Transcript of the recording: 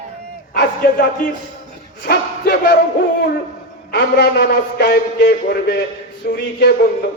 আজকে জাতির সবচেয়ে বড় ভুল, আমরা নামাজ কায়েম কে করবে, চুরিকে বন্ধ।